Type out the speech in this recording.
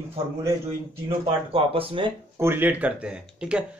फॉर्मूले जो इन तीनों पार्ट को आपस में कोरिलेट करते हैं, ठीक है।